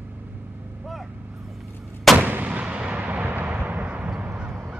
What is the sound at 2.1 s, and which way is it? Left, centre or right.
Artillery fire, right.